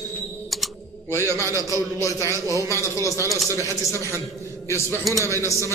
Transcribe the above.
وهي معنى قول الله تعالى، وهو معنى قول الله تعالى: والسابحات سبحا، يسبحون بين السماء.